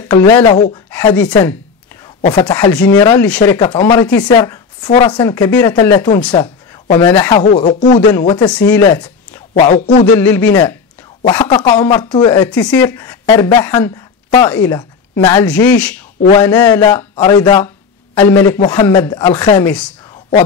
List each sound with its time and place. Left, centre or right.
0.1 s speech: centre
9.5 s speech: left
10.1 s speech: centre